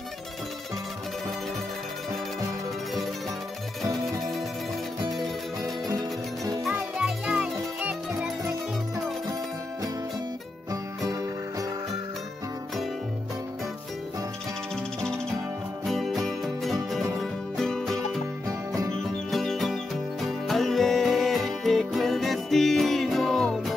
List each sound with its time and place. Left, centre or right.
3.8 s music: right
5.6 s music: right
7.0 s music: centre
10.7 s music: right
15.8 s music: centre
19.3 s music: centre